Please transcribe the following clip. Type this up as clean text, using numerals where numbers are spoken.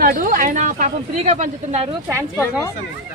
ఆయన పాపం ఫ్రీగా పంచుతున్నారు ఫ్యాన్స్ కోసం.